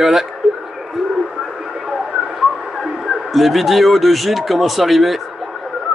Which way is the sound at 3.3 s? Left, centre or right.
Centre.